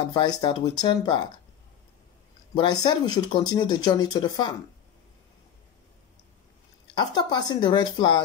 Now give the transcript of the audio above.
Advised that we turn back, but I said we should continue the journey to the farm. After passing the red flag.